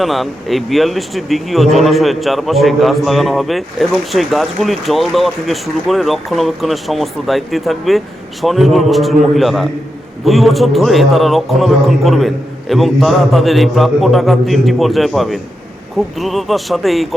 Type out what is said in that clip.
জানান, এই 42টি দিঘি ও জলাশয়ের চারপাশে গাছ লাগানো হবে এবং সেই গাছগুলি জল দেওয়া থেকে শুরু করে রক্ষণাবেক্ষণের সমস্ত দায়িত্বে থাকবে স্বনির্ভর গোষ্ঠীর মহিলারা। 2 বছর ধরে তারা রক্ষণাবেক্ষণ করবেন এবং তারা তাদের এই প্রাপ্য টাকা 3টি পর্যায়ে পাবেন। খুব দ্রুততার সাথে এই।